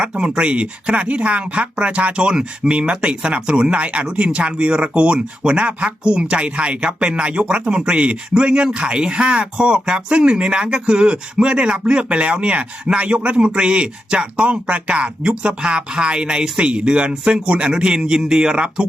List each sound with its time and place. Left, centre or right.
0.0 s speech: centre